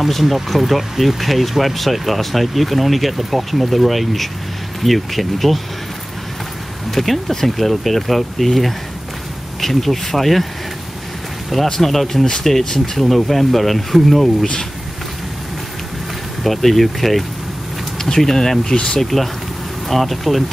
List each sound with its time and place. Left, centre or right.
0.1 s speech: centre
6.9 s speech: centre
11.5 s speech: centre
12.6 s speech: centre
14.4 s speech: centre
16.4 s speech: centre